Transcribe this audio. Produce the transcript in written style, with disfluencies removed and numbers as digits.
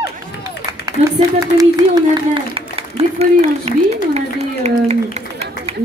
Donc cet après-midi, on avait les Folies Angevines, on avait.